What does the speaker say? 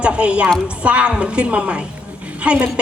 จะพยายามสร้างมันขึ้นมาใหม่ ให้มัน